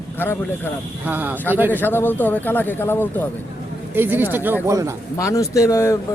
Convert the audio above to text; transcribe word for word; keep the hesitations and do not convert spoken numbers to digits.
খারাপ হলে খারাপ। হ্যাঁ হ্যাঁ সাদাকে সাদা বলতে হবে, কালাকে কালা বলতে হবে। এই জিনিসটা কেউ বলে না। মানুষ তো এভাবে।